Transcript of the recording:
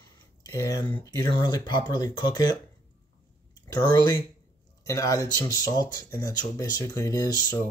And you didn't really properly cook it thoroughly and added some salt, and that's what basically it is. So